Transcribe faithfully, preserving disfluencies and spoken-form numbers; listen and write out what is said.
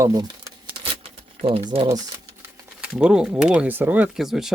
Так, зараз беру вологі серветки, звичайно.